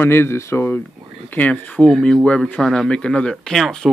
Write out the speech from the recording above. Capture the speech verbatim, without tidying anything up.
Is it? So you can't fool me, whoever trying to make another account. So.